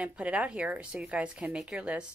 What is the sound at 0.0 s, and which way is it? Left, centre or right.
Speech, centre.